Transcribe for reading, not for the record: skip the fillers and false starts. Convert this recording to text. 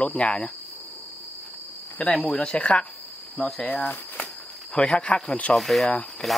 Lốt nhà nhá. Cái này mùi nó sẽ khác, nó sẽ hơi hắc hắc hơn so với cái lá.